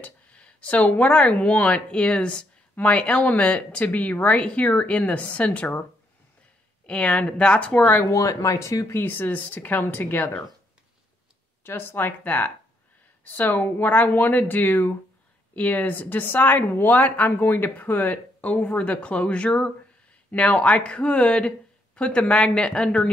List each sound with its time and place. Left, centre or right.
0.0 s speech: centre
6.9 s speech: centre
8.1 s speech: left
8.9 s speech: left
11.6 s speech: left; by 23.0 s centre